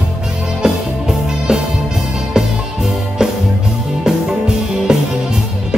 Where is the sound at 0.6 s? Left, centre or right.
Centre.